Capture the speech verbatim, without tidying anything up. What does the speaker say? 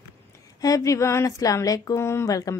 Hey everyone, अस्सलाम वालेकुम, welcome.